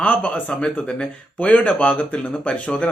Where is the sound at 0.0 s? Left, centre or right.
Left.